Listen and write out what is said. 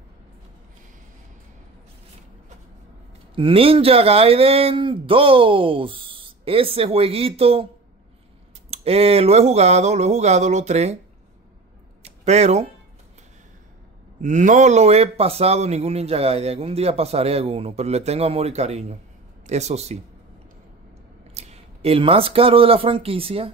Ninja Gaiden 2. Ese jueguito lo he jugado los tres, pero no lo he pasado ningún Ninja Gaiden. Algún día pasaré alguno, pero le tengo amor y cariño. Eso sí. El más caro de la franquicia.